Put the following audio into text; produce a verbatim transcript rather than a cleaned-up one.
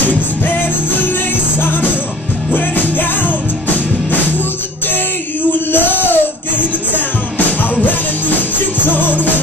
As pale as the lace on her wedding gown. That was the day when love came to town. I ran into Tucson.